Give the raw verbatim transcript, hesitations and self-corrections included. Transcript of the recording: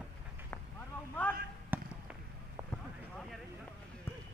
मार।